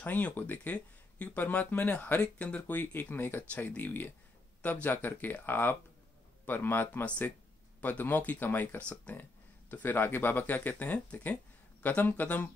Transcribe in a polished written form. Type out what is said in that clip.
अच्छाइयों को देखें, क्योंकि परमात्मा ने हर एक के अंदर कोई एक न एक अच्छाई दी हुई है। तब जाकर के आप परमात्मा से पद्मों की कमाई कर सकते हैं। तो फिर आगे बाबा क्या कहते हैं, देखें, कदम कदम।